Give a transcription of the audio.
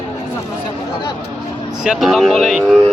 76 দাম বলেই।